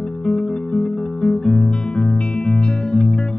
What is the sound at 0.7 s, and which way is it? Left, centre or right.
Music, left.